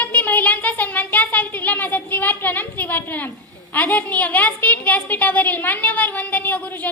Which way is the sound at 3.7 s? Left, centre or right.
Left.